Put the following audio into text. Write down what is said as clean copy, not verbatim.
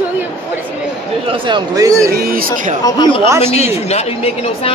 Here before this man. You know what I'm saying? I'm glazing. Please, I'm gonna need you not to be making no sound.